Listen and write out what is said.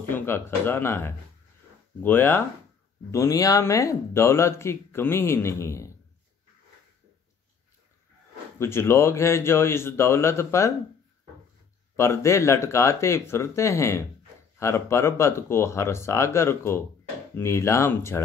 का खजाना है। गोया दुनिया में दौलत की कमी ही नहीं है। कुछ लोग हैं जो इस दौलत पर पर्दे लटकाते फिरते हैं, हर पर्वत को, हर सागर को नीलाम चढ़ा।